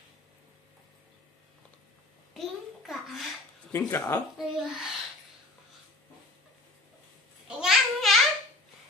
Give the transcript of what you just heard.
Pinka. Pinka? Ja.